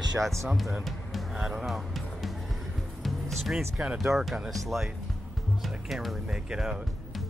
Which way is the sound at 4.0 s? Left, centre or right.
Centre.